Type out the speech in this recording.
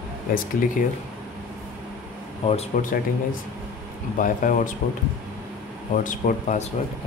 Guys, click here, hotspot setting guys, Wi-Fi hotspot, hotspot password.